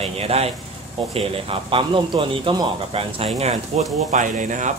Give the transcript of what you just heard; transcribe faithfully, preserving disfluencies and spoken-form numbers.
อย่างเงี้ยได้โอเคเลยครับ ปั๊มลมตัวนี้ก็เหมาะกับการใช้งานทั่วๆไปเลยนะครับ